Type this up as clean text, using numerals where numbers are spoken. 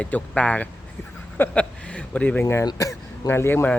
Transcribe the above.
จกตา พอดีไปงาน เลี้ยงมา